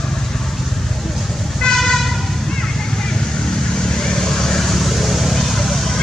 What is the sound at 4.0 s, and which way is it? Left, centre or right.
Vehicle, centre.